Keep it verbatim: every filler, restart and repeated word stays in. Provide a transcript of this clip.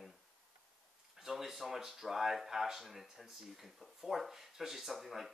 There's only so much drive, passion, and intensity you can put forth, especially something like